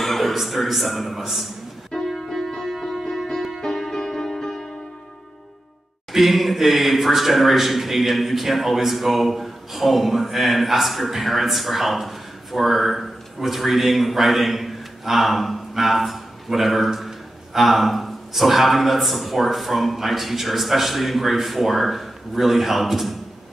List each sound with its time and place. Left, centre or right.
0.0 s a man's voice: centre
2.0 s music: centre
6.1 s speech: centre